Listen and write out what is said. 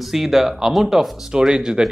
See the amount of storage that